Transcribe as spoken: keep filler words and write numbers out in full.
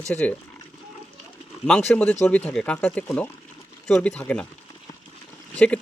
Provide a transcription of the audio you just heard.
হচ্ছে যে মাংসের মধ্যে চর্বি থাকে, কাঁকড়াতে কোনো চর্বি থাকে না। সেক্ষেত্রে।